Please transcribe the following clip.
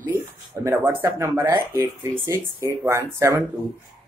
और मेरा WhatsApp number है 8368172।